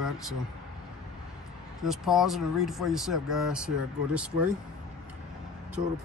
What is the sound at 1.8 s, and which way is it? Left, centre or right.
Speech, centre.